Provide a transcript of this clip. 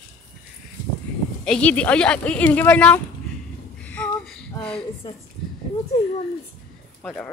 Iggy, are you eating it right now? It's just, what do you want me? Whatever.